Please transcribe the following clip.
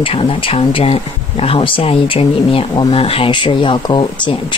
长的长针，然后下一针里面我们还是要钩减。